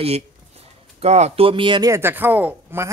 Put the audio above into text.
อีก ก็ตัวเมียเนี่ยจะเข้ามา